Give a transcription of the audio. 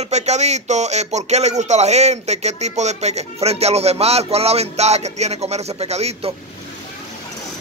El pescadito, ¿por qué le gusta a la gente? ¿Qué tipo de pescado frente a los demás? ¿Cuál es la ventaja que tiene comer ese pescadito?